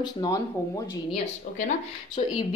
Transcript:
Non homogeneous, ఓకేనా? So ఈ